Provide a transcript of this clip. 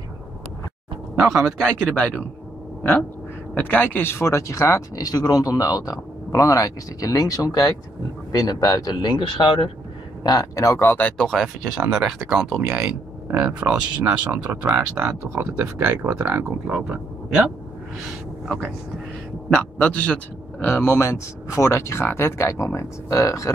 Nou gaan we het kijken erbij doen. Ja? Het kijken is voordat je gaat, is natuurlijk rondom de auto. Belangrijk is dat je linksom kijkt, binnen, buiten, linkerschouder. Ja, en ook altijd toch eventjes aan de rechterkant om je heen. Vooral als je naast zo'n trottoir staat, toch altijd even kijken wat er aan komt lopen. Ja? Oké. Nou, dat is het moment voordat je gaat, het kijkmoment.